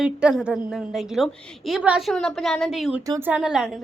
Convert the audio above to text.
ഇട്ടെന്നുണ്ടെങ്കിലും ഈ പ്രാവശ്യം വന്നപ്പോൾ ഞാൻ എന്റെ യൂട്യൂബ് ചാനലാണ്.